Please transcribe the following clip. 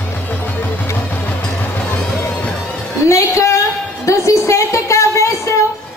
Нека да си все така весел.